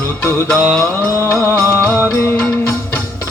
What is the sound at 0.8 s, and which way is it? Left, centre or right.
Mantra, left.